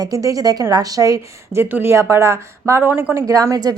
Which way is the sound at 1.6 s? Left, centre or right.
Right.